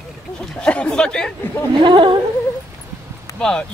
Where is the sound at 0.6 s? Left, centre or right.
Centre.